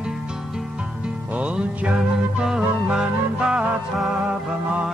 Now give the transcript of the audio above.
Old gentleman that have a mind.